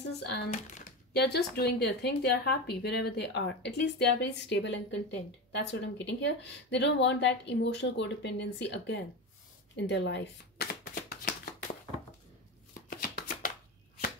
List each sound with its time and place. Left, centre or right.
0.0 s speech: left
0.5 s speech: left
9.8 s shuffling cards: left